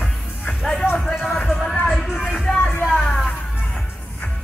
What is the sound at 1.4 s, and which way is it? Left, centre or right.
Music, centre.